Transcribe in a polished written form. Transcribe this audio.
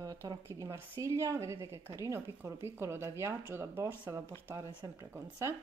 Tarocchi di Marsiglia, vedete che carino, piccolo piccolo, da viaggio, da borsa, da portare sempre con sé.